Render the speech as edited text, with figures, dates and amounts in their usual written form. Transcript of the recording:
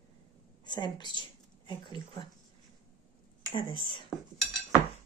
Semplici, eccoli qua. E adesso.